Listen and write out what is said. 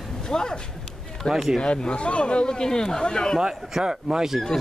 What? Mikey. No, look at him. Kurt, Mikey.